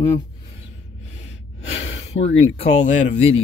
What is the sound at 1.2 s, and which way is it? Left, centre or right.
Snort, left.